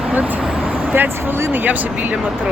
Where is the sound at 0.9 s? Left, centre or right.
Right.